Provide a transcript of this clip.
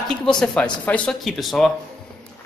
O que que você faz? Você faz isso aqui, pessoal.